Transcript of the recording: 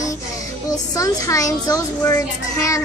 Well, sometimes those words can